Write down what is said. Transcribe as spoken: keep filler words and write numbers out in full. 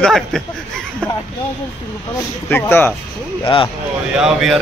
ಹಾಕ್ತೆ ಸಿಗ್ತಾವ. ಯಾವ we are.